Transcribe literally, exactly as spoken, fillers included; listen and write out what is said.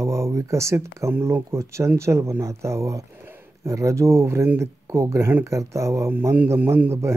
हुआ, विकसित कमलों को चंचल बनाता हुआ, रजोवृंद को ग्रहण करता हुआ, मंद मंद।